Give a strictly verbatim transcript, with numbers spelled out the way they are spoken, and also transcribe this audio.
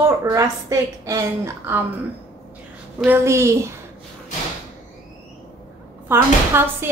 Rustic and um, really farmhousey.